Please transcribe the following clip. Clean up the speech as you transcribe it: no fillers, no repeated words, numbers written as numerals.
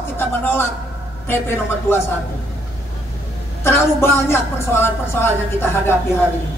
Kita menolak PP nomor 21. Terlalu banyak persoalan-persoalan yang kita hadapi hari ini.